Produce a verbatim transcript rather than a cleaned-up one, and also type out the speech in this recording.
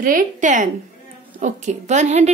ten. Okay, one hundred.